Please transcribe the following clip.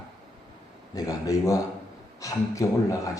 내가 너희와 함께 올라가지.